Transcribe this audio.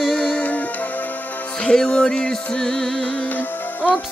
세월일 수.